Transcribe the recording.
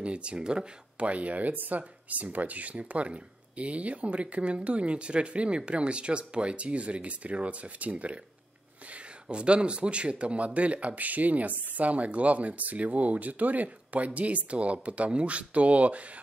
Tinder появятся симпатичные парни. И я вам рекомендую не терять время и прямо сейчас пойти и зарегистрироваться в Тиндере. В данном случае эта модель общения с самой главной целевой аудиторией подействовала, потому что